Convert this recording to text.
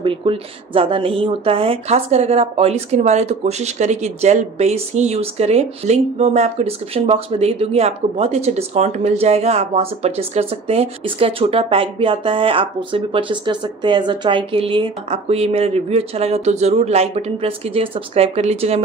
बिल्कुल ज़्यादा नहीं होता है। खासकर अगर आप ऑयली स्किन वाले तो कोशिश करें कि जेल बेस ही यूज़ करें। लिंक वो मैं आपको डिस्क्रिप्शन बॉक्स में दे दूंगी, आपको बहुत ही अच्छा डिस्काउंट मिल जाएगा, आप वहाँ से परचेस कर सकते हैं। इसका छोटा पैक भी आता है, आप उसे भी परचेस कर सकते हैं as a try के लिए। आपको ये मेरा रिव्यू अच्छा लगा तो ज़रूर like button press कीजिएगा, सब्सक्राइब कर लीजिएगा।